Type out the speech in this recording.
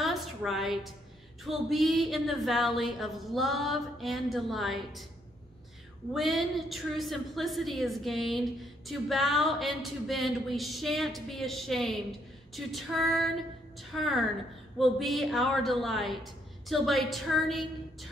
Just right, 'twill be in the valley of love and delight. When true simplicity is gained, to bow and to bend we shan't be ashamed. To turn, turn will be our delight, till by turning,